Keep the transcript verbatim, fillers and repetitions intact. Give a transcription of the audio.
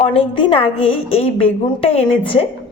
অনেক দিন আগেই এই বেগুনটা এনেছে।